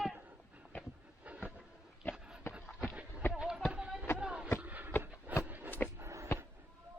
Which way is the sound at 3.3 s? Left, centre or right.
Centre.